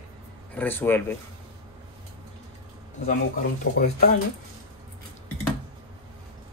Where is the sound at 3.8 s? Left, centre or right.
Left.